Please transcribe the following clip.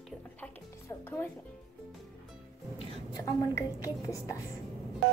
To unpack it, so come with me. So I'm gonna go get this stuff.